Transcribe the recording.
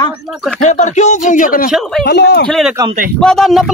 ہے پر کیوں فون کیوں کرنا؟ ہیلو۔ چلے رے کم تے۔ بابا۔